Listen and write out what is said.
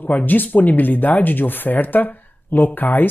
Com a disponibilidade de oferta, locais.